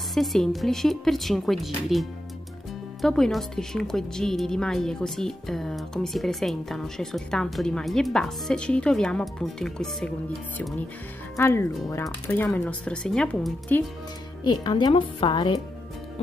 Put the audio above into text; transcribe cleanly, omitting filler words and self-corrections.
Semplici per 5 giri. Dopo i nostri 5 giri di maglie così come si presentano, cioè soltanto di maglie basse, ci ritroviamo appunto in queste condizioni. Allora, togliamo il nostro segnapunti e andiamo a fare